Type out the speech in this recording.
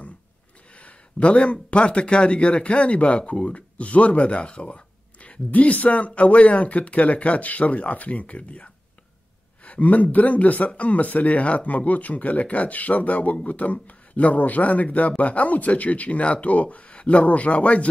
دەڵێم پارتە کاریگەرەکانی باکوور زۆر بەداخەوە دیسان ئەوەیان کرد کە لە کاتی شەڕی عەفرین کردیان. من درەنگ لەسەر ئەم مەسەلەیە هاتمە گۆ، چونکە لە کاتی شەڕدا وەک گوتم لە ڕۆژانێکدا بە هەموو چەکێکی ناتۆ لە ڕۆژاوای.